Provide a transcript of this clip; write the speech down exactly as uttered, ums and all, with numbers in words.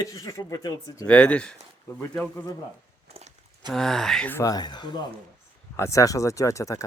Що бутилці? Видиш? Бутилку забрав. Ай, файно. Куди вас? А це що за тьотя така?